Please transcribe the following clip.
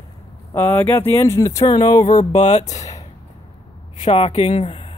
I got the engine to turn over, but shocking.